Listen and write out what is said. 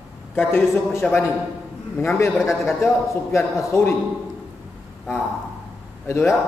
Kata Yusuf Asy-Syabani mengambil berkata-kata Sufyan Ats-Tsauri. Itu ya.